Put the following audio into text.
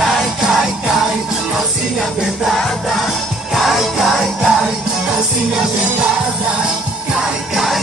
Cai, cai, cai, calcinha apertada. Cai, cai, cai, calcinha apertada. Cai, cai.